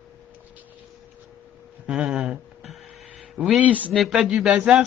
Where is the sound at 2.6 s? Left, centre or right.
Centre.